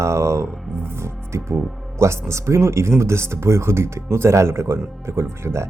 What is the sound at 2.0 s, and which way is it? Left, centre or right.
Speech, right.